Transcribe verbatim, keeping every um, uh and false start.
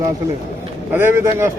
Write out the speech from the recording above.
దాల్చలేదు. అదేవిధంగా.